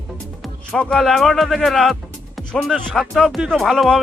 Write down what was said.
সকাল 11টা থেকে রাত সন্ধ্যে 7টা অবধি তো ভালোভাবে।